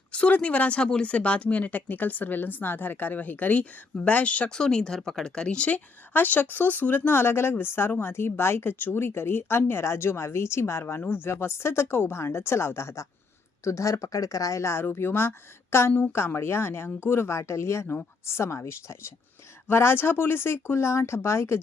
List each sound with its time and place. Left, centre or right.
0.1 s speech: centre; by 21.6 s left